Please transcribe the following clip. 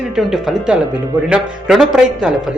ఫలితాలు వెలువడిన రుణ ప్రయత్నాల ఫలితాలు.